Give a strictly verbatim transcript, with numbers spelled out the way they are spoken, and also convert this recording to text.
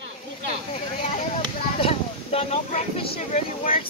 The no breakfast shit really works.